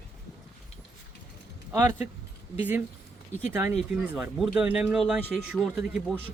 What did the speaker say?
Artık bizim iki tane ipimiz var. Burada önemli olan şey şu ortadaki boşluk.